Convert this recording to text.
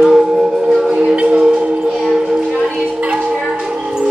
You want me to get a stove? Yeah. Johnny, is French here?